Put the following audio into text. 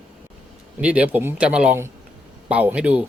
อันนี้เดี๋ยวผมจะมาลอง เป่าให้ดู